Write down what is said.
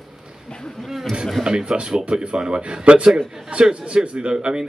I mean, first of all, put your phone away. But second, seriously though, I mean,